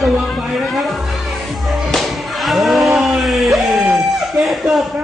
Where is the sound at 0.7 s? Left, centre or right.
Centre.